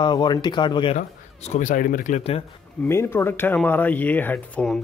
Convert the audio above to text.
Warranty card वगैरह, उसको भी साइड में रख लेते हैं। मेन प्रोडक्ट है हमारा ये हेडफोन।